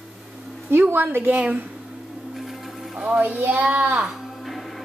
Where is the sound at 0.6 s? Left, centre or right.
Right.